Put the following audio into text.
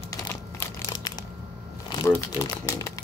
Birthday cake.